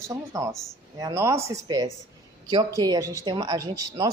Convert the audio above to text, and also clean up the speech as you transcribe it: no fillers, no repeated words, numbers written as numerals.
Somos nós, né? A nossa espécie. Que ok, nós.